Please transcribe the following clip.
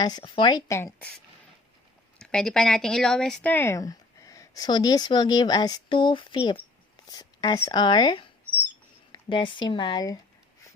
As 4 tenths. Pwede pa natin i-lowest term. So, this will give us 2 fifths as our decimal.